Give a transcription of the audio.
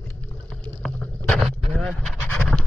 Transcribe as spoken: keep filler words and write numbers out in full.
Yeah.